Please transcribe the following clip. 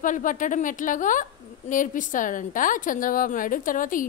చేపలు పట్టడం ఎట్లాగో నేర్పిస్తాడంట చంద్రబాబు నాయుడు. తర్వాత.